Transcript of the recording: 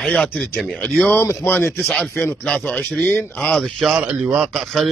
تحياتي للجميع. اليوم 8/9/2023، هذا الشارع اللي واقع خلف.